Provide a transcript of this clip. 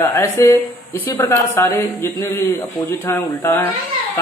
ऐसे इसी प्रकार सारे जितने भी अपोजिट हैं, उल्टा है।